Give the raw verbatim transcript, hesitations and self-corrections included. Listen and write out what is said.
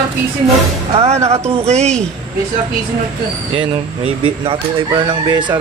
R P C North. Ah, naka two K. B S R P C North yun. Yan oh, may naka two K pala ng B S R.